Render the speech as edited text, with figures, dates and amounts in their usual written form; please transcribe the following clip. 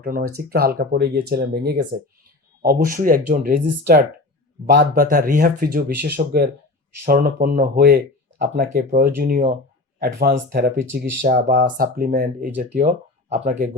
ঘটনা হয়েছে, একটু হালকা পড়ে গিয়েছিলেন, ভেঙে গেছে, অবশ্যই একজন রেজিস্টার্ড বাত ব্যথা রিহ্যাব ফিজিও বিশেষজ্ঞের শরণাপন্ন হয়ে আপনাকে প্রয়োজনীয় অ্যাডভান্স থেরাপি চিকিৎসা বা সাপ্লিমেন্ট এই জাতীয় আপনাকে।